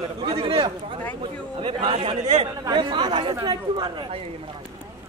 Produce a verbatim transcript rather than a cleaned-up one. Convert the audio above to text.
Thank you. अबे पास जाने दे।